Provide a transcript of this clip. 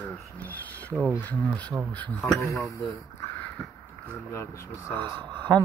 Sağ olsunlar, sağ olsun. Xan oğlandı. Bizim qardaşımız sağ olsun.